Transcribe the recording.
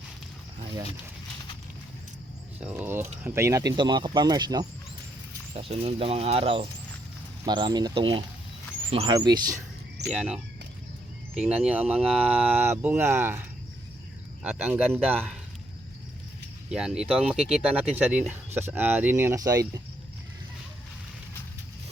Ayan. So, antayin natin to mga ka-farmers, no? Sa sunod na mga araw, marami na itong ma-harvest. Yan, oh. Tingnan niyo ang mga bunga at ang ganda. Yan, ito ang makikita natin sa din na side.